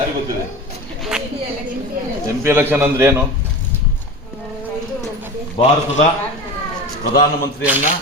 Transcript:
ಯಾರಿಗೆ ಗೊತ್ತಿದೆ? MP election ಅಂದ್ರೆ ಏನು? ಭಾರತದ ಪ್ರಧಾನಮಂತ್ರಿಯನ್ನ.